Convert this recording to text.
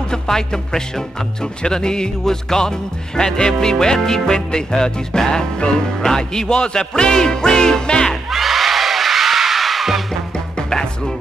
To fight oppression until tyranny was gone, and everywhere he went they heard his battle cry. He was a brave, brave man. Basil.